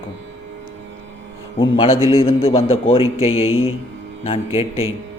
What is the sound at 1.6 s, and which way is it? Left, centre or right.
A man's voice, centre.